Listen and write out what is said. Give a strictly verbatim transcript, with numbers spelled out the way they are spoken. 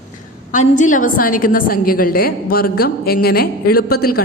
അഞ്ചിൽ അവസാനിക്കുന്ന സംഖ്യകളുടെ വർഗം എങ്ങനെ എളുപ്പത്തിൽ.